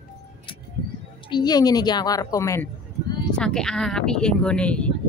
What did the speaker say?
Piye ngene iki aku arep komen. Saking apike nggone iki.